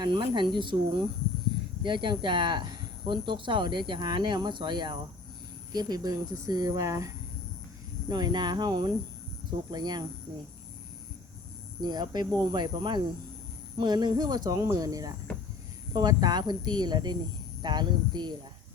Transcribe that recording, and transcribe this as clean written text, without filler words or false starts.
อันมันหันอยู่สูง เดี๋ยวจังจะฝนตกเช้าเดี๋ยวจะหาแนวมาสอยเอา เก็บไปเบิ่งซื่อๆว่า หน่อยนาเฮามันสุกแล้วยังนี่ นี่เอาไปโบมไว้ประมาณ มื้อหนึ่งคือว่า2 มื้อนี่ล่ะ เพราะว่าตาเพิ่นตีแล้วเด้นี่ ตาเริ่มตีแล้ว